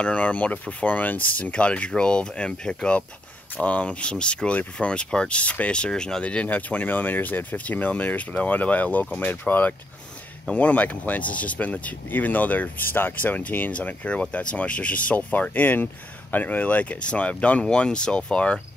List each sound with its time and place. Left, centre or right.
0.0 s speech: centre